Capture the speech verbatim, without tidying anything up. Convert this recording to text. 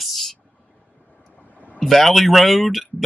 Valley Road.